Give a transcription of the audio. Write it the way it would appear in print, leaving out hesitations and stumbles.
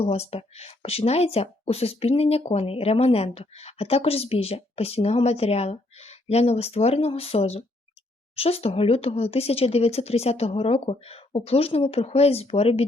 Колгоспи. Починається усуспільнення коней, реманенту, а також збіжжя, посівного матеріалу для новоствореного СОЗу. 6 лютого 1930 року у Плужному проходять збори.